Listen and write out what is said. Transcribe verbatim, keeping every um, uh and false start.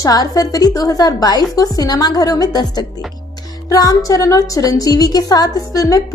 चार फरवरी दो हज़ार बाईस को सिनेमाघरों में दस्तक देगी। रामचरण और चिरंजीवी के साथ इस फिल्म में।